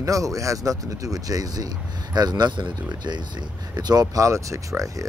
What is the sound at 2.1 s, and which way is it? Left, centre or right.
Speech, right.